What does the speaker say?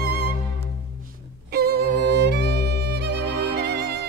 (no speech)